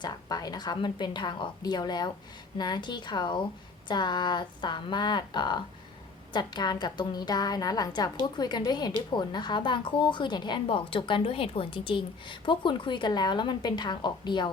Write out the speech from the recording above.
จากไปนะคะ มันเป็นทางออกเดียวแล้วนะที่เขาจะสามารถ จัดการกับตรงนี้ได้นะ หลังจากพูดคุยกันด้วยเหตุด้วยผลนะคะ บางคู่คืออย่างที่แอนบอกจบกันด้วยเหตุผลจริง ๆ พวกคุณคุยกันแล้วแล้วมันเป็นทางออกเดียว